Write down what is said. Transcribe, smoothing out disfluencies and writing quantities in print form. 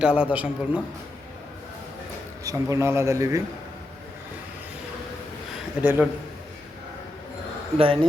আলাদা, সম্পূর্ণ সম্পূর্ণ আলাদা লিভিং। এটা হলো ডাইনিং।